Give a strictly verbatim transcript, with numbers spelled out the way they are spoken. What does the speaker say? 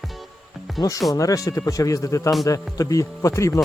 Ну що, нарешті ти почав їздити там, де тобі потрібно.